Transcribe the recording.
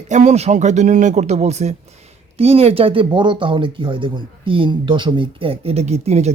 এমন সংখ্যায় তো নির্ণয় করতে বলছে। 3-এর চাইতে বড় তাহলে কি হয় দেখুন 3.1, এটা কি 3-এর চাইতে